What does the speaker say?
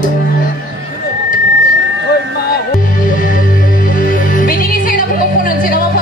बिदिनि सेंग्राफोरखौ खनहोनोसै नामा?